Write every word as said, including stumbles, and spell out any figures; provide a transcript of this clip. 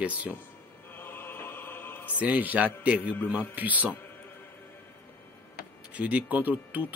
Question. C'est un jar terriblement puissant. Je dis contre toute.